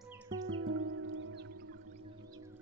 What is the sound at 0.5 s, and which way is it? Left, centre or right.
Music, right.